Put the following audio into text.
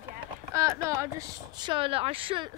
No, I'm just showing that I should.